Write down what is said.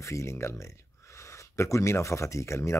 feeling al meglio. Per cui il Milan fa fatica, il Milan.